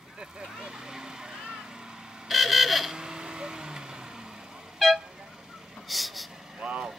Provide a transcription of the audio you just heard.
Wow.